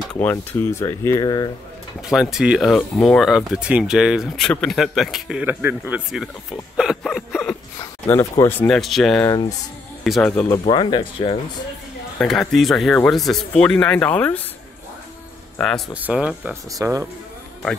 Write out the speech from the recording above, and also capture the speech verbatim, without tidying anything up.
One, twos right here. Plenty of more of the Team J's. I'm tripping at that kid. I didn't even see that fool. Then of course, Next Gens. These are the LeBron Next Gens. I got these right here. What is this? forty-nine dollars? That's what's up. That's what's up. I